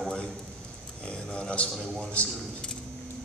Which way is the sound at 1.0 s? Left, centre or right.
Centre.